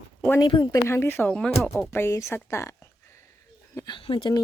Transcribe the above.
วันนี้เพิ่งเป็นครั้งที่สองมั้งเอาออกไปซักตาก มันจะมี